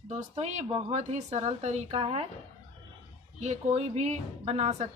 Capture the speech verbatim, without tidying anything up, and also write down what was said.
दोस्तों, ये बहुत ही सरल तरीका है, ये कोई भी बना सकता।